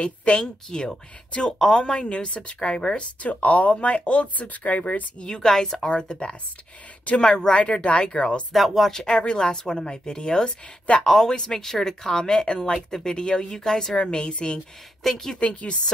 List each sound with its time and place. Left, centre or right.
0.0 s a woman's voice: left
0.7 s a woman's voice: left
3.2 s speech: left
3.8 s speech: left
4.4 s speech: left
5.3 s speech: centre
5.9 s a woman's voice: left
8.0 s a woman's voice: left
8.5 s speech: centre
8.9 s speech: left
12.7 s speech: centre
13.1 s speech: left
15.0 s speech: centre
15.3 s speech: left